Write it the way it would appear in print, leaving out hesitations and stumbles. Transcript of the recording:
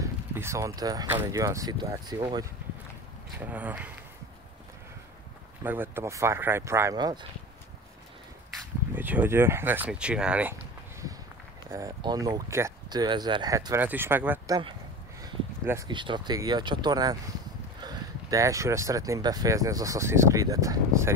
Viszont van egy olyan szituáció, hogy megvettem a Far Cry Primal-t, úgyhogy lesz mit csinálni. Anno 2070-et is megvettem, lesz kis stratégia a csatornán, de elsőre szeretném befejezni az Assassin's Creed-et.